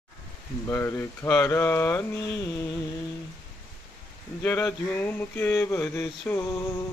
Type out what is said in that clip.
बरखा रानी जरा झूम के बरसो।